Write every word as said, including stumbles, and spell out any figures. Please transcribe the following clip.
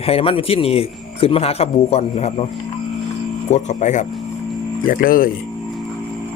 ให้น้ำมันเบนซินนี่ขึ้นมาหาคาบูก่อนนะครับเนาะ กดเข้าไปครับ แยกเลย